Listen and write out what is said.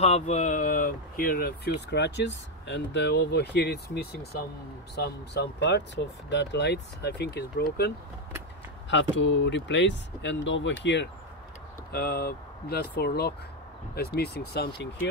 Have here a few scratches, and over here it's missing some parts of that lights. I think it's broken, have to replace. And over here that's for lock, is missing something here.